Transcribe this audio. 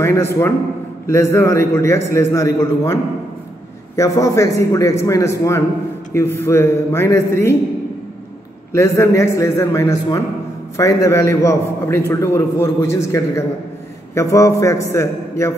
Minus 1 less than or equal to x less than or equal to 1. F of x equal to x minus 1 if minus 3 less than x less than minus 1, find the value of அப்படின்னு சொல்லிட்டு ஒரு 4 questions கேட்டிருக்காங்க. F of x, f.